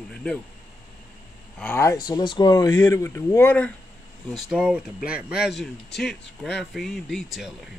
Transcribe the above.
To do. Alright, so let's go ahead and hit it with the water. We're gonna start with the Black Magic Intense Graphene Detailer.